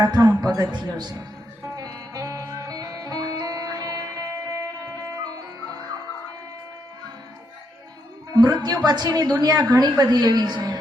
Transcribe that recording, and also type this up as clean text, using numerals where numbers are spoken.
પ્રથમ પગથિયું છે. મૃત્યુ પછીની દુનિયા ઘણી બધી એવી છે.